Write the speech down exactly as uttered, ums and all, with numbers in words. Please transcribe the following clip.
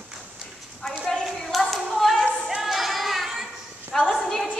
Are you ready for your lesson, boys? Yeah. Now listen to your teacher.